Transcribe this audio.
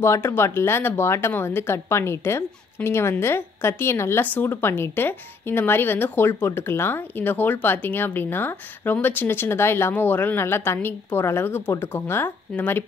Water பாட்டிலில் அந்த பாட்டமை வந்து கட் பண்ணிவிட்டு நீங்கள் வந்து கத்தியை நல்லா சூடு பண்ணிவிட்டு இந்த மாதிரி வந்து ஹோல் போட்டுக்கலாம். இந்த ஹோல் பார்த்தீங்க அப்படின்னா ரொம்ப சின்ன சின்னதாக இல்லாமல் ஓரளவு நல்லா தண்ணி போகிற அளவுக்கு போட்டுக்கோங்க. இந்த மாதிரி.